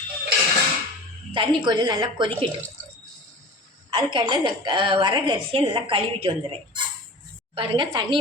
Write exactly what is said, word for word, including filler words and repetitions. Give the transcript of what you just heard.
தண்ணி கொஞ்சம் நல்லா கொதிக்கட்டும். அதுக்காண்டி அந்த வரகரிசியை நல்லா கழுவிட்டு வந்துடுறேன். பாருங்கள், தண்ணி.